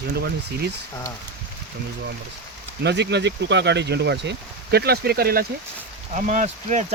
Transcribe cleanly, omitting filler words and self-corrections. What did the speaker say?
ઝીંડવાની series તમને જોવા મળશે. નજીક નજીક ટૂંકા ગાળે ઝીંડવા છે. કેટલા સ્પ્રે કરેલા છે? આમાં સ્પ્રે.